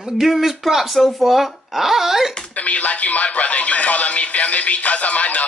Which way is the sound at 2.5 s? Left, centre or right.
Left.